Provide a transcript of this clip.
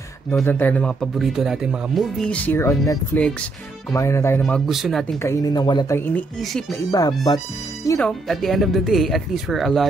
Nood lang tayo ng mga paborito natin mga movies here on Netflix. Kumain na tayo ng mga gusto natin kainin na wala tayong iniisip na iba. But at the end of the day, at least we're alive.